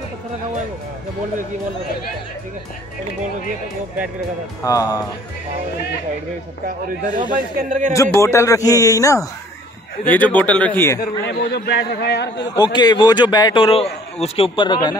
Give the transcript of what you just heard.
पत्थर रखा हुआ है वो, जो बॉल रखी है, बॉल रखा है, ठीक है, वो जो बॉल रखी है तो वो बैट भी रखा था। हाँ। साइड में सबका। और इधर तो भाई इसके अंदर के जो बोतल रखी है यही ना, ये जो बोतल रखी है। अरे वो जो बैट रखा है यार, ओके, वो जो बैट और उसके ऊपर रखा है ना।